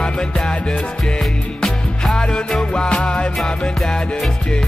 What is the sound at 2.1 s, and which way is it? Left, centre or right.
Music, centre.